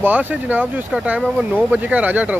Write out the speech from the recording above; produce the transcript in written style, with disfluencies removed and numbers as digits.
बाद से जनाब जो इसका टाइम है वो 9 बजे का राजा।